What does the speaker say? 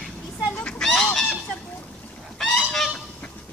Isa, look mo. Isa po.